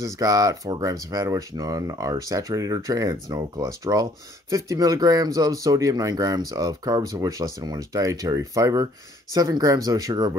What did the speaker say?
It's got 4 grams of fat, of which none are saturated or trans, no cholesterol, 50 milligrams of sodium, 9 grams of carbs, of which less than 1 is dietary fiber, 7 grams of sugar, of